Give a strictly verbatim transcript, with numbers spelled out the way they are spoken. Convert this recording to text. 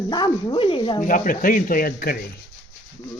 નામ ભૂલી જાવ. આપણે કહીએ તો યાદ કરે.